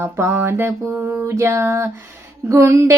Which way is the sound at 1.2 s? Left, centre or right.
Right.